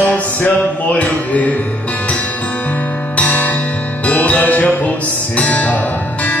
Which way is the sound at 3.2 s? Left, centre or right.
Left.